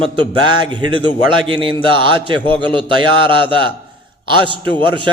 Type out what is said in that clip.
ಮತ್ತು ಬ್ಯಾಗ್ ಹಿಡಿದು ಒಳಗಿನಿಂದ ಆಚೆ ಹೋಗಲು ತಯಾರಾದ. ಅಷ್ಟು ವರ್ಷ.